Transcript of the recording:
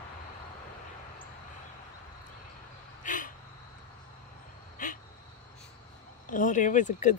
Oh, there was a good